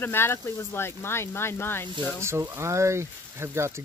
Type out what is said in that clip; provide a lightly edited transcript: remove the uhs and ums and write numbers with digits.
Automatically was like, mine, mine, mine. So I have got to.